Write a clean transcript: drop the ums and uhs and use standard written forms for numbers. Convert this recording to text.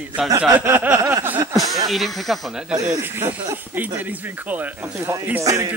Don't. He didn't pick up on that, did he? He did, he's been quiet. I'm too hot. He's been a good